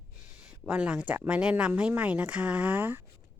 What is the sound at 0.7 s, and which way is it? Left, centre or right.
Speech, centre.